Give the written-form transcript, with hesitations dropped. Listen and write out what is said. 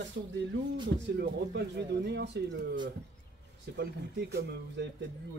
Des loups, donc c'est le repas que je vais donner, hein, c'est pas le goûter comme vous avez peut-être vu au